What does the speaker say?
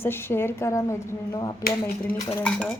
Share करा मैत्रिणींनो आपल्या मैत्रिणीपर्यंत.